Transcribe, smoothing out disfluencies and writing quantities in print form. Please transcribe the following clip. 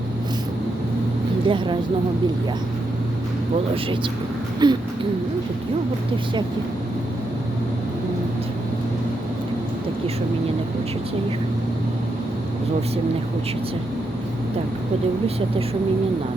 Для грязного белья положить. Ну, тут йогурти всякі. От. Такі, що мені не хочеться їх. Зовсім не хочеться. Так, подивлюся те, що мені треба.